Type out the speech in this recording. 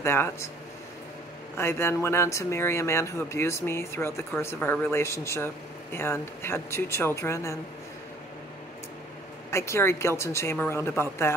That. I then went on to marry a man who abused me throughout the course of our relationship and had two children, and I carried guilt and shame around about that.